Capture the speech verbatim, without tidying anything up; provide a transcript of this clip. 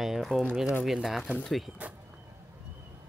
Ôm cái viên đá thấm thủy.